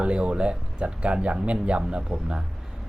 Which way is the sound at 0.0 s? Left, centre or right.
Right.